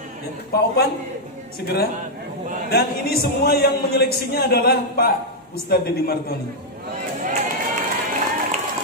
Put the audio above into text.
Ya, Pak Opan, segera. Dan ini semua yang menyeleksinya adalah Pak Ustadz Dedi Martoni.